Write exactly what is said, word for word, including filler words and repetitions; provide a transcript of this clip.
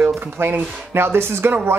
Complaining. Now this is gonna run